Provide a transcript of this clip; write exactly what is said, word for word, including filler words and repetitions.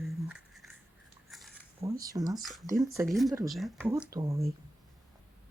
Ось у нас один циліндр вже готовий.